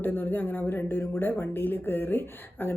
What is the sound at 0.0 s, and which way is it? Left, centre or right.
Speech, left.